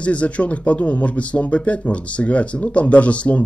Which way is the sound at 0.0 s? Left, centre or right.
Left.